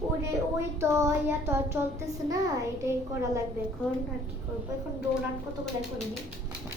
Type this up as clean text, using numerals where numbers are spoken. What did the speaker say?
ওরে ওই তো ইয়া তো আর চলতেছে না, এটাই করা লাগবে এখন। আর কি করবো এখন, ডোনাট কতগুলো করে দিই।